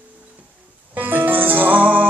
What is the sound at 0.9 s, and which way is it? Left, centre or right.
Music, right.